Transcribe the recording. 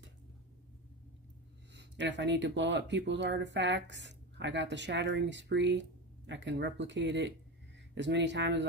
And if I need to blow up people's artifacts, I got the Shattering Spree. I can replicate it as many times as